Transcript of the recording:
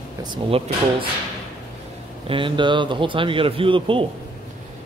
Got some ellipticals. And the whole time you got a view of the pool.